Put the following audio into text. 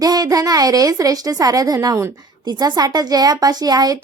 हे धन आहे रे श्रेष्ठ साऱ्या धनाहून. तिचा साठा जयापाशी आहे.